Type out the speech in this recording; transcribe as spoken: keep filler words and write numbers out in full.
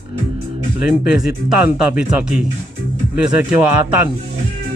林北是等特别早起，你会使叫我阿等。